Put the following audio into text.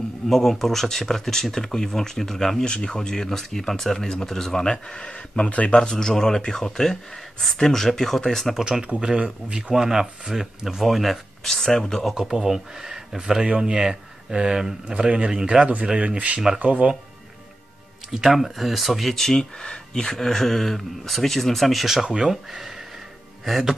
Mogą poruszać się praktycznie tylko i wyłącznie drogami, jeżeli chodzi o jednostki pancerne i zmotoryzowane. Mamy tutaj bardzo dużą rolę piechoty, z tym, że piechota jest na początku gry wikłana w wojnę pseudo-okopową w rejonie Leningradu, w rejonie wsi Markowo. I tam Sowieci z Niemcami się szachują.